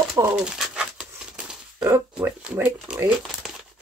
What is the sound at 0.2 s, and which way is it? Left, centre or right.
Speech, right.